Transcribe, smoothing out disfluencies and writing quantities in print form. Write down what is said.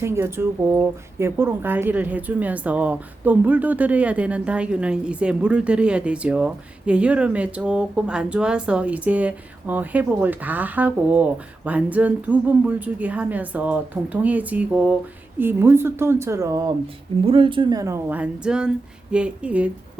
챙겨주고 예, 그런 관리를 해주면서 또 물도 들어야 되는 다육이는 이제 물을 들여야 되죠. 예, 여름에 조금 안 좋아서 이제 회복을 다 하고 완전 두 번 물주기 하면서 통통해지고 이 문스톤처럼 물을 주면은 완전 예,